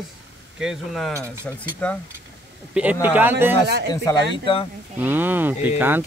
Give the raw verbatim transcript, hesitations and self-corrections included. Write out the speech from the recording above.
Que es una salsita. ¿Es picante? Una ensaladita. Mmm, picante.